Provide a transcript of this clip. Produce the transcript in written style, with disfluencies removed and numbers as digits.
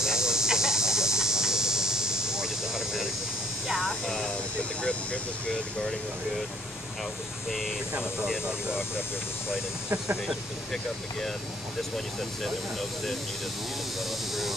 That one. We just automatically. Yeah. But the grip was good, the guarding was good, out was clean. Again, when you walked up, there was a slight anticipation for the pickup again. This one you said sit, there was no sit, and you just went on through.